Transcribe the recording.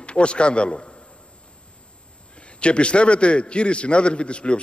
Ως σκάνδαλο. Και πιστεύετε, κύριοι συνάδελφοι της πλειοψηφίας,